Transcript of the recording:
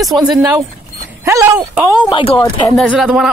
This one's in now. Hello! Oh my God! And there's another one.